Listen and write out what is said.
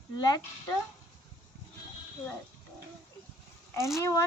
Let anyone.